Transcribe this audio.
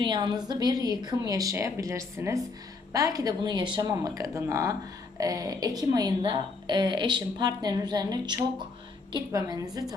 Dünyanızda bir yıkım yaşayabilirsiniz. Belki de bunu yaşamamak adına Ekim ayında eşin, partnerin üzerine çok gitmemenizi